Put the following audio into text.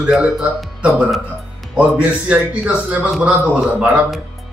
विद्यालय था तब बना था, और BSc IT का सिलेबस बना 2012 में।